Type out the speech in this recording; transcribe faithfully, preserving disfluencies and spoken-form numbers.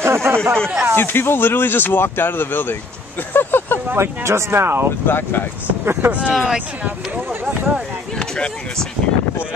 Dude, people literally just walked out of the building. Like, just now. With backpacks. Oh, I cannot. You're trapping us in here.